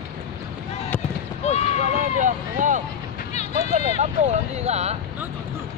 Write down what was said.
Ôi, gọi lên được đúng không? Không cần phải bóp cổ làm gì cả.